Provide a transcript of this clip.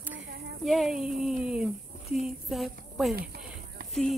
¡Yay! Sí se puede. Sí.